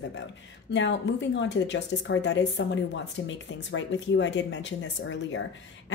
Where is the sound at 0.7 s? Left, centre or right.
Left.